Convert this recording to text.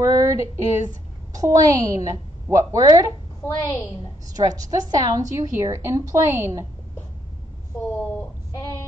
Word is plane. What word? Plane. Stretch the sounds you hear in plane. P, L, A.